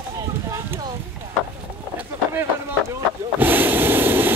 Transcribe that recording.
Even gewicht aan de man, jongens.